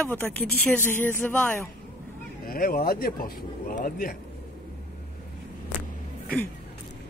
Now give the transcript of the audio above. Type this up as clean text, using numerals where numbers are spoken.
Bo takie dzisiaj, że się zlewają. Ładnie poszło, ładnie.